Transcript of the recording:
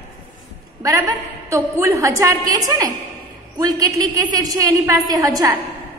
બરાબર? તો કુલ 1000 કે છે ને, કુલ કેટલી કેસેટ છે એની પાસે? 1000.